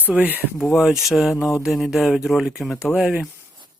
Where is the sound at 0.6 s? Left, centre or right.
Centre.